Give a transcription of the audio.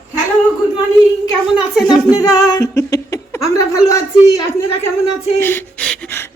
Hello, good morning, কেমন আছেন আপনারা? আমরা ভালো আছি, আপনারা কেমন আছেন?